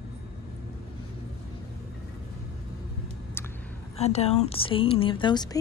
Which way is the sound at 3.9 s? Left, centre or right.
Centre.